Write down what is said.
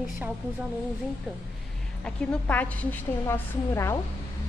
Com os alunos, então. Aqui no pátio a gente tem o nosso mural.